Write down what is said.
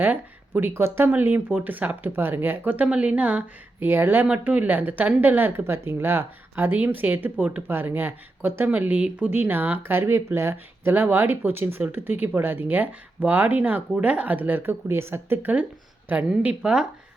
புடி கொத்தமல்லியும் போட்டு சாப்பிட்டு பாருங்கள். கொத்தமல்லினா இலை மட்டும் இல்லை, அந்த தண்டெல்லாம் இருக்குது பார்த்தீங்களா, அதையும் சேர்த்து போட்டு பாருங்கள். கொத்தமல்லி, புதினா, கருவேப்பிலை இதெல்லாம் வாடி போச்சுன்னு சொல்லிட்டு தூக்கி போடாதீங்க. வாடினா கூட அதில் இருக்கக்கூடிய சத்துக்கள் கண்டிப்பாக.